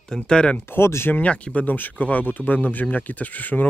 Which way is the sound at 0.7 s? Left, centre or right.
Left.